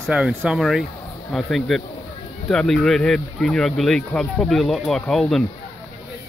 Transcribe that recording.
So in summary, I think that Dudley Redhead Junior Rugby League Club's probably a lot like Holden.